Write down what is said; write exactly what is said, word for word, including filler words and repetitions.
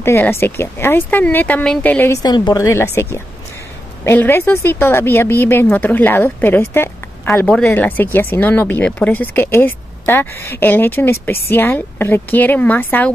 De la acequia. A esta netamente le he visto en el borde de la acequia. El resto sí todavía vive en otros lados, pero este al borde de la acequia, si no, no vive. Por eso es que esta, el helecho en especial, requiere más agua.